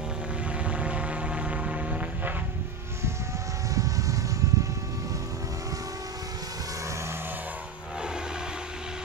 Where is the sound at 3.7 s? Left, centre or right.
Right.